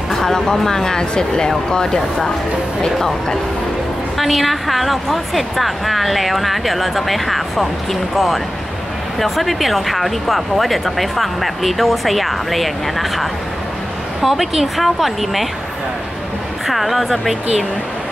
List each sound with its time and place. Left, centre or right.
0.1 s speech: centre
4.2 s a woman's voice: centre
16.6 s a woman's voice: centre